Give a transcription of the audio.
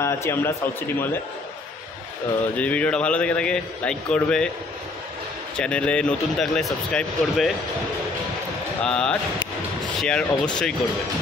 আছি আমরা south city মলে। তো যদি ভিডিওটা ভালো লেগে থাকে লাইক করবে, চ্যানেলে নতুন থাকলে সাবস্ক্রাইব করবে, আর শেয়ার অবশ্যই করবে।